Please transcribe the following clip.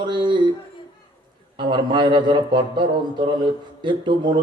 আমার মায়েরা যারা পর্দার অন্তরালে একটু মনোযোগ।